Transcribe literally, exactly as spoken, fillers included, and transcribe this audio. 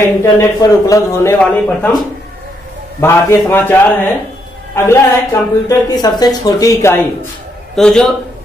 Internet पर उपलब्ध होने वाली प्रथम भारतीय समाचार है। अगला है कंप्यूटर की सबसे छोटी इकाई। तो जो।